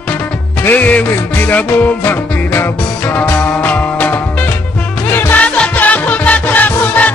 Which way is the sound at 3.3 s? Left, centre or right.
Left.